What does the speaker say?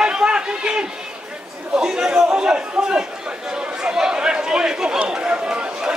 Back again!